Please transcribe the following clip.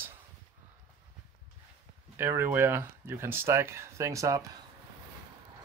Everywhere you can stack things up.